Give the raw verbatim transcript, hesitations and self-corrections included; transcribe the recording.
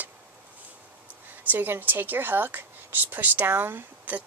So you're gonna take your hook, just push down the